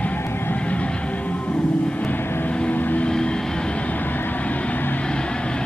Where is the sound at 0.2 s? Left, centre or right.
Left.